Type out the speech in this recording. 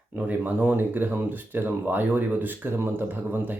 ನೋಡಿ, ಮನೋನಿಗ್ರಹಂ ದುಶ್ಚರಂ ವಾಯೋರಿವ ದುಷ್ಕರಂ ಅಂತ ಭಗವಂತ.